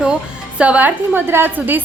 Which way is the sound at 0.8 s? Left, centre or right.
Right.